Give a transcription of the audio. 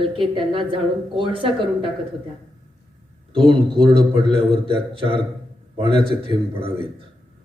फलके त्यांना जाळून कोळसा करून टाकत होत्या. तोंड कोरडं पडल्यावर त्यात चार पाण्याचे थेंब पडावेत.